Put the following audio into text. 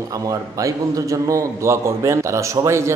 আমার ভাই বোনদের জন্য দোয়া করবেন, তারা সবাই যেন।